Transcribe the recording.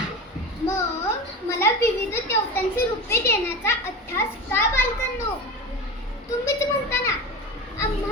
मग मला विविध देवतांची रूपे देण्याचा अट्टहास का बालकांनो? तुम्हीच म्हणता ना, आम्हा.